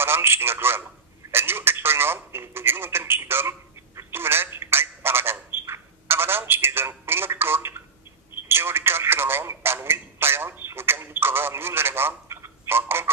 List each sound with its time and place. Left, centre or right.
0.0 s speech: right